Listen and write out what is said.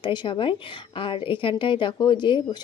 তাই সবাই। আর এখানটায় দেখো যে।